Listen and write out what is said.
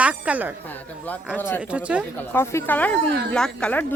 Black colour. হ্যাঁ, এটা black colour. আচ্ছা, এটা হচ্ছে কফি কালার এবং ব্ল্যাক কালার।